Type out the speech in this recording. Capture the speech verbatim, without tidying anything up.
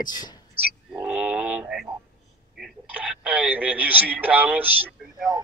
Mm-hmm. Hey, did you see Thomas?